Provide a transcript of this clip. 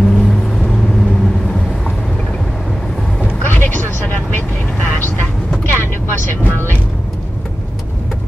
800 metrin päästä käänny vasemmalle.